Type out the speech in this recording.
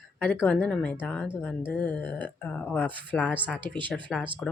அதுக்கு வந்து நம்ம ஏதாவது வந்து flowers, artificial flowers கூட.